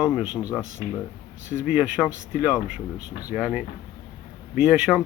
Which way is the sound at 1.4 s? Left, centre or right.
Right.